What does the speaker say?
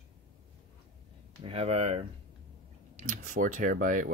We have our 4 terabyte